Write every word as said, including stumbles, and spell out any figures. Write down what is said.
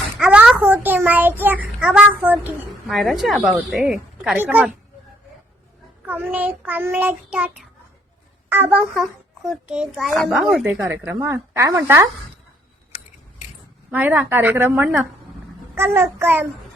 आबा होते माझे आबा होते. मायराचे आबा होते कार्यक्रमात. कमले कमलेतात आबा होते. आबा होते कार्यक्रमात. काय म्हणतात मायरा, कार्यक्रम म्हण ना. कलकम.